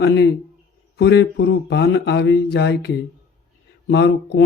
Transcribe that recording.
અને પૂરેપૂરું ભાન આવી જાય કે મારું કોણ.